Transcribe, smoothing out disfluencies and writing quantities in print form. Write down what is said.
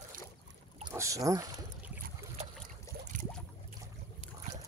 Așa.